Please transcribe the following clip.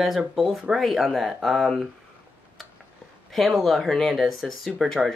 Guys are both right on that. Pamela Hernandez says Supercharger.